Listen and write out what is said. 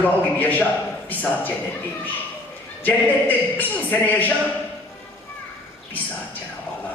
Kral gibi yaşa, bir saat cennetteymiş. Cennette 1000 sene yaşa, bir saat Cenab-ı Allah.